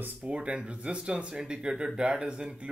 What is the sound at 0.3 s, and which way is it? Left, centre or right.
Speech, right.